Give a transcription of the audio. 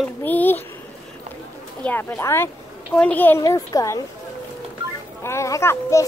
But I'm going to get a Nerf gun. And I got this.